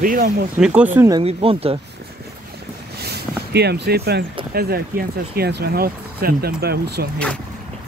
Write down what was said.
Villamos. Mikor szűnt meg, mit mondta? Kérem szépen, 1996. Szeptember 27.